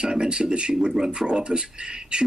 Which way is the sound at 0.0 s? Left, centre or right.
Centre.